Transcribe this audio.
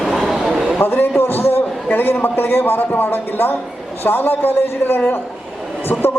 18 ವರ್ಷದ ಕೆಳಗಿನ ಮಕ್ಕಳಿಗೆ ಮಾರಾಟ ಮಾಡೋಂಗಿಲ್ಲ. ಶಾಲಾ ಕಾಲೇಜುಗಳ ಸುತ್ತಮುತ್ತ.